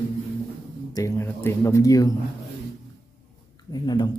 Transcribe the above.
Tiền này là tiền Đông Dương, đấy là đồng.